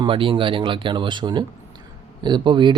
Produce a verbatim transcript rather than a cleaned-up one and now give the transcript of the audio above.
മടിയും കാര്യങ്ങളൊക്കെയാണ് പശുവിന്. ഇതിപ്പോൾ വീഡിയോ.